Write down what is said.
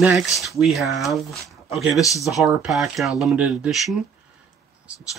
Next, we have, okay, this is the Horror Pack limited edition. This looks